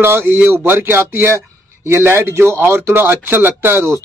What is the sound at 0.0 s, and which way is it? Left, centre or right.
Speech, right.